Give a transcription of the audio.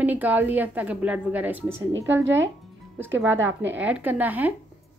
निकाल लिया ताकि ब्लड वगैरह इसमें से निकल जाए। उसके बाद आपने ऐड करना है।